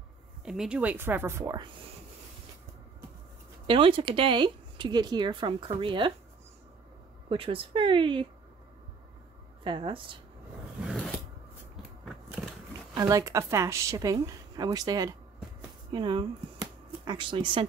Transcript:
It made you wait forever for. It only took a day to get here from Korea, which was very fast. I like a fast shipping. I wish they had, you know, actually sent